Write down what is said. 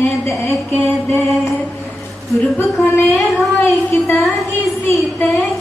ᱮᱫ ᱠᱮᱫᱮ᱾ ᱯᱩᱨᱩᱵ ᱠᱷᱚᱱᱮ ᱦᱚᱭ ᱠᱮᱫᱟ, ᱦᱤᱸᱥᱤᱫ ᱮ